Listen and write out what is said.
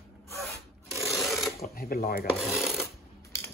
กดให้เป็นรอยก่อนครับ